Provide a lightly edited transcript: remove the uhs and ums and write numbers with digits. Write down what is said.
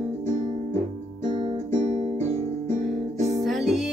Salí.